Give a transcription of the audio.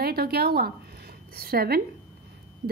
गए तो क्या हुआ? 7।